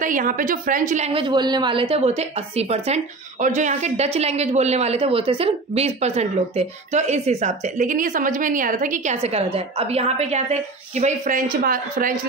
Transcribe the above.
यहाँ पे जो फ्रेंच लैंग्वेज बोलने वाले थे वो थे 80% और जो यहाँ के डच लैंग्वेज बोलने वाले थे वो थे सिर्फ 20% लोग थे। तो इस हिसाब से, लेकिन ये समझ में नहीं आ रहा था कि कैसे करा जाए। अब यहाँ पे क्या थे कि भाई फ्रेंच।